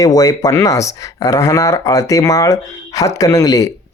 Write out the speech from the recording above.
वय 50, राहणार आळतेमाळ, हातकणंगले.